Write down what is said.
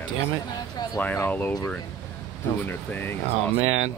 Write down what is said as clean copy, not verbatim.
Damn it. Flying all over and doing their thing. It's awesome. Oh, man.